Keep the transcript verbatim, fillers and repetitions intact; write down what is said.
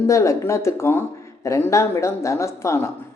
இந்த லக்னத்துக்கும் ரெண்டாம் இடம் தனஸ்தானம்.